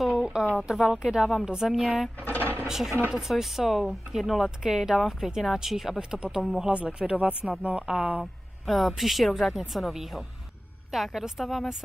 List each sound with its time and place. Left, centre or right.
0.0 s a sound: centre
0.7 s a woman's voice: centre
2.2 s sewing machine: left
2.6 s speech: centre
7.8 s a woman's voice: centre